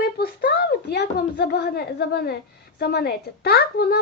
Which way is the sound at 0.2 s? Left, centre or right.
Left.